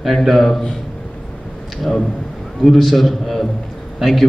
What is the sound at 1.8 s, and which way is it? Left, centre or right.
A man's voice, centre.